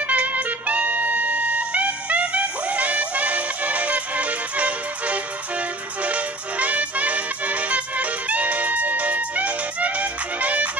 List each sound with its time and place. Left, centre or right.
0.0 s music: right